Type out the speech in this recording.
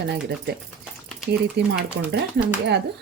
ಚೆನ್ನಾಗಿರುತ್ತೆ. ಈ ರೀತಿ ಮಾಡಿಕೊಂಡ್ರೆ ನಮಗೆ ಅದು.